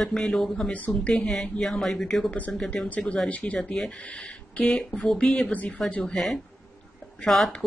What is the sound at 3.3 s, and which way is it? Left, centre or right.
Speech, left.